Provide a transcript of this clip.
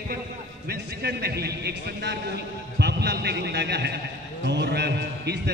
Second में ही एक शानदार गोल बाबूलाल ने गोल दागा है और इस।